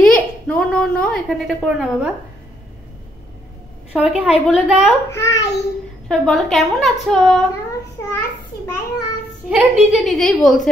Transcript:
No no no, এখানে এটা করো না বাবা। সবাইকে হাই বলে দাও। হাই। সবাই বলো কেমন আছো? হ্যাঁ, নিজে নিজেই বলছে।